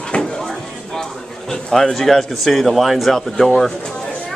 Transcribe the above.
All right, as you guys can see, the line's out the door.